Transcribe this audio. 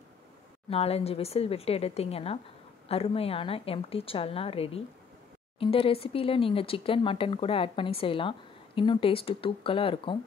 4-5 whistle விட்டு எடுத்தீங்கன்னா அருமையான எம்டி சால்னா ரெடி. இந்த ரெசிபியில் நீங்கள் சிக்கன் மட்டன் கூட ஆட் பண்ணி செய்யலாம். இன்னும் டேஸ்ட்டு தூக்கலாக இருக்கும்.